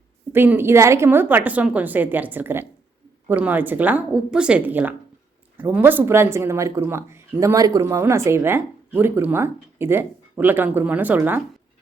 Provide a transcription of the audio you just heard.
இப்போ இதை அரைக்கும் போது பட்டை சோம்பு கொஞ்சம் சேர்த்து அரைச்சிருக்கிறேன். குருமா வச்சுக்கலாம், உப்பு சேர்த்திக்கலாம். ரொம்ப சூப்பராக இருந்துச்சுங்க இந்த மாதிரி குருமா. இந்த மாதிரி குருமாவும் நான் செய்வேன். பூரி குருமா, இது உருளைக்கிழங்கு குருமான்னு சொல்லலாம்.